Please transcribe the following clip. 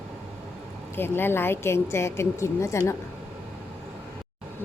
แกงหลายๆ แกงแจกกันกินเนาะจ้ะเนาะ